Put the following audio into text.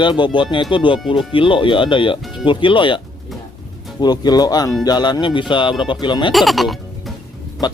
Bobotnya itu 20 kilo ya, ada ya? 10 kilo ya? Iya. 10 kiloan. Jalannya bisa berapa kilometer tuh? 4